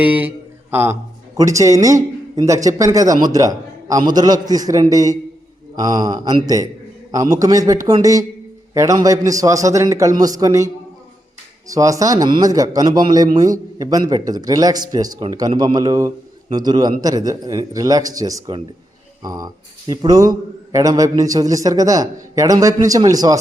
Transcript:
కుడి చేయిని ఇందాక చెప్పాను కదా ముద్ర, ఆ ముద్రలోకి తీసుకురండి. అంతే. ముక్కు మీద పెట్టుకోండి. ఎడం వైపుని శ్వాస వదలండి, కళ్ళు మూసుకొని. శ్వాస నెమ్మదిగా, కనుబొమ్మలు ఏమి ఇబ్బంది పెట్టదు, రిలాక్స్ చేసుకోండి. కనుబొమ్మలు, నుదురు అంతా రిలాక్స్ చేసుకోండి. ఇప్పుడు ఎడం వైపు నుంచి వదిలేస్తారు కదా, ఎడం వైపు నుంచి మళ్ళీ శ్వాస.